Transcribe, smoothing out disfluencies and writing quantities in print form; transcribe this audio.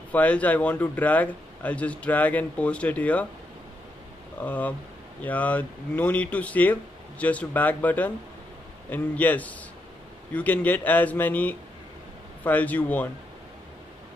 Files I want to drag, I'll just drag and post it here. Yeah, no need to save, just a back button, and yes, you can get as many files you want.